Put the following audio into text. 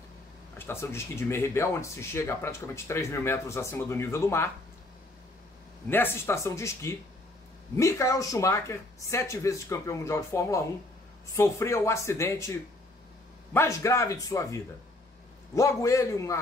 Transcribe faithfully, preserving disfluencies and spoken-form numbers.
A estação de esqui de Meribel, onde se chega a praticamente três mil metros acima do nível do mar. Nessa estação de esqui, Michael Schumacher, sete vezes campeão mundial de Fórmula um, sofreu o acidente mais grave de sua vida. Logo ele, uma